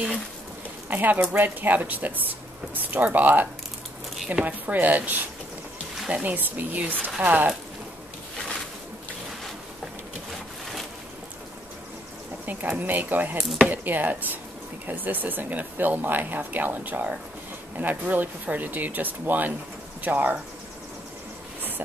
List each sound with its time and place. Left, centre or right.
0.8 s speech: right
4.5 s speech: right
6.2 s speech: right
12.4 s speech: right
13.4 s speech: centre
13.7 s speech: right